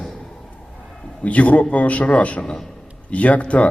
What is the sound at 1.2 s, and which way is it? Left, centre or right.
A man's voice, left.